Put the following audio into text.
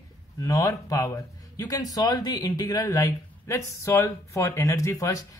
nor power. You can solve the integral like, let's solve for energy first.